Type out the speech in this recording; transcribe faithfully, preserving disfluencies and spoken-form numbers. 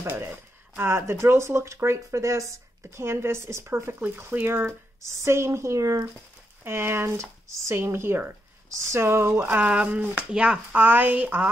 About it. Uh, the drills looked great for this. The canvas is perfectly clear. Same here and same here. So um, yeah, I,